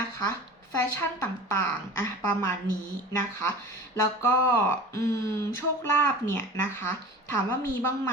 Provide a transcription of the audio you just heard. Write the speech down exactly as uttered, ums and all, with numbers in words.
นะคะ แฟชั่นต่างๆอ่ะประมาณนี้นะคะ แล้วก็ โชคลาภเนี่ยนะคะ ถามว่ามีบ้างไหม